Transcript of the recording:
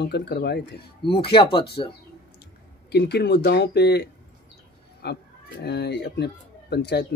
नामांकन करवाए थे मुखिया पद से। किन किन मुद्दाओं पे आप अपने पंचायत?